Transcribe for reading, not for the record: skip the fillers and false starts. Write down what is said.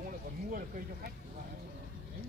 Lại còn mua được cây cho khách.